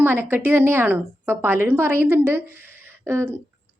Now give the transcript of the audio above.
മനക്കെട്ടി തന്നെയാണ്. ഇപ്പം പലരും പറയുന്നുണ്ട്.